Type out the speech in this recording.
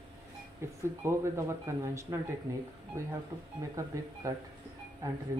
If we go with our conventional technique, we have to make a big cut and